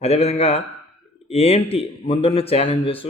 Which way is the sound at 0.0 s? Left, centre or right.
Left.